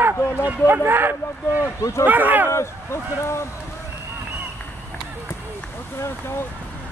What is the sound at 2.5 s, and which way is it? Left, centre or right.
Speech, left.